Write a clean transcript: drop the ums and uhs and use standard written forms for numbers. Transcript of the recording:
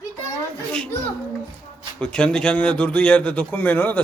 Bir tane düştü. Bu kendi kendine durduğu yerde dokunmayın ona da.